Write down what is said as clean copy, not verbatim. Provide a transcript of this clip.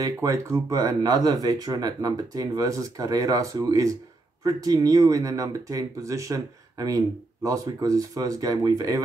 Quade Cooper, another veteran at number 10 versus Carreras, who is pretty new in the number 10 position. I mean, last week was his first game we've ever